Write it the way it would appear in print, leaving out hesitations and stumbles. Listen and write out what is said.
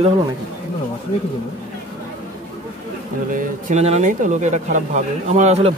হলো নাকি? না, অসুবিধা কিছু না। আসলে চেনা জানা নেই তো, লোকে এটা খারাপ ভাবে। আমার আসলে।